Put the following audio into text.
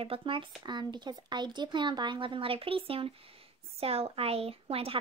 Bookmarks because I do plan on buying Love and Letter pretty soon, so I wanted to have